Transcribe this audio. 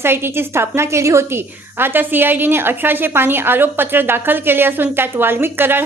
SITची स्थापना केली होती. आता सीआयडीने 1800 पानी आरोपपत्र दाखल केले असून त्यात वाल्मिक कराड.